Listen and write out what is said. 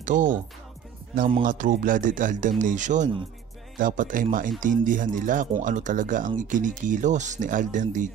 Ito ng mga True-Blooded Aldem Nation. Dapat ay maintindihan nila kung ano talaga ang ikinikilos ni Alden.